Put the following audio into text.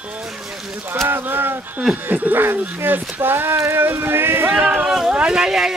Mi espada, Dios mío. Ay, ay, ay.